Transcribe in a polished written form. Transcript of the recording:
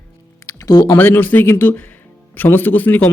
তো আমাদের নোটস থেকে কিন্তু সমস্ত কোশ্চেনই কমন।